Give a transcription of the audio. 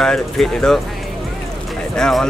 It, picked it up. Like, damn, I